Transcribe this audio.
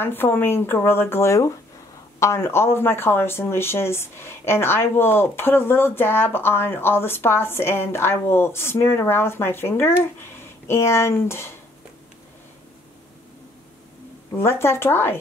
Nonfoaming Gorilla Glue on all of my collars and leashes, and I will put a little dab on all the spots and I will smear it around with my finger and let that dry.